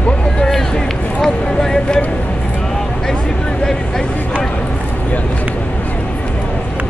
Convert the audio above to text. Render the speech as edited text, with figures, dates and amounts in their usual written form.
Work up there, AC. All three right here, baby. AC3, baby. AC3. Yeah, this is.